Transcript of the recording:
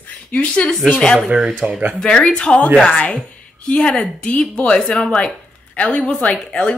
You should have seen Ellie. This was a very tall guy. Very tall guy. He had a deep voice, and I'm like, Ellie was like